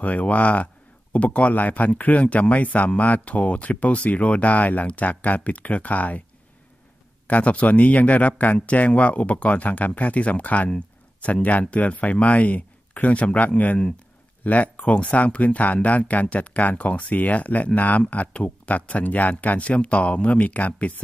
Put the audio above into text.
ผยว่า อุปกรณ์หลายพันเครื่องจะไม่สามารถโทร 000 ได้หลังจากการปิดเครือข่าย การสอบสวนนี้ยังได้รับการแจ้งว่าอุปกรณ์ทางการแพทย์ที่สำคัญ สัญญาณเตือนไฟไหม้ เครื่องชำระเงิน และโครงสร้างพื้นฐานด้านการจัดการของเสียและน้ำอาจถูกตัดสัญญาณการเชื่อมต่อเมื่อมีการปิด